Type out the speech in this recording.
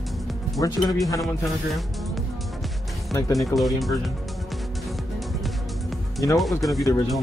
Weren't you gonna be Hannah Montana, Drea? Like the Nickelodeon version? You know what was gonna be the original